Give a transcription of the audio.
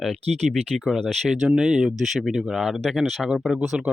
কি কি বিক্রি করা যায়, সেই জন্যই এই উদ্দেশ্যে ভিডিও করা। আর দেখেন সাগর পাড়ে গোসল।